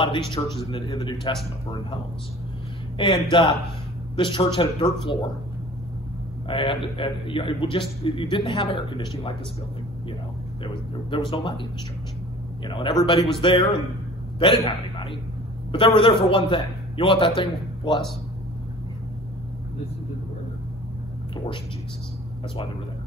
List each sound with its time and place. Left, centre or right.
0.0 s a man's voice: centre
3.0 s a man's voice: centre
6.4 s a man's voice: centre
10.6 s a sound: centre
12.6 s a man's voice: centre